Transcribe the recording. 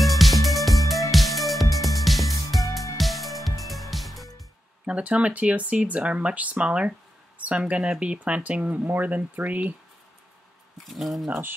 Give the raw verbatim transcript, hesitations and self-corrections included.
Now the tomatillo seeds are much smaller, so I'm gonna be planting more than three, and I'll show